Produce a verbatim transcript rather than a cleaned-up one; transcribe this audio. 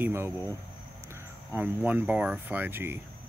T-Mobile on one bar of five G.